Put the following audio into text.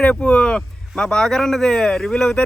రేపు మా బావగారు అన్నది రివీల్ అవుతారు.